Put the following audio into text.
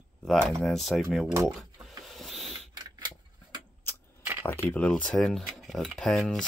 that in there and save me a walk. I keep a little tin of pens.